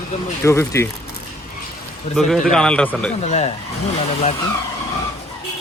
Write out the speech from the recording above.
250. ഇത് കാണാൻ രസമുണ്ട്. ബ്ലാക്ക്.